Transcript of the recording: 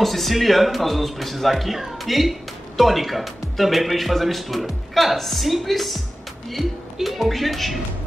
Siciliano, nós vamos precisar aqui, e tônica, também pra gente fazer a mistura. Cara, simples e objetivo.